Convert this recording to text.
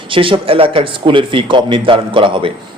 সেসব এলাকার স্কুলের ফি কম নির্ধারণ করা হবে।